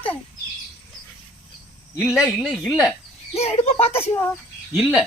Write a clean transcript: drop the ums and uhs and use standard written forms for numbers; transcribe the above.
இல்ல இல்ல இல்ல. நீ இடுப்ப பார்த்த சிவா? இல்ல.